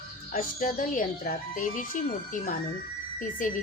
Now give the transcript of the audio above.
अष्टदल यंत्रात देवीची मूर्ती मानून तिचे.